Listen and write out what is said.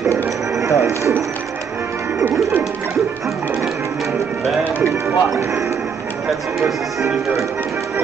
It does. Then Ketsu versus Sneaker.